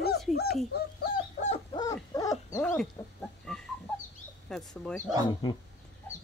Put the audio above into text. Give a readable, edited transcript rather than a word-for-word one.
Sweet pea. That's the boy. Mm-hmm.